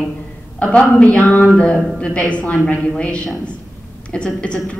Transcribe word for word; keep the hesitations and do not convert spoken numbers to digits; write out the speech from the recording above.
Above and beyond the, the baseline regulations. It's a, it's a